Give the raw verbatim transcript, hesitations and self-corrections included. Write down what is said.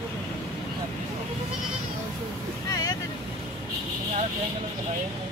হ্যাঁ।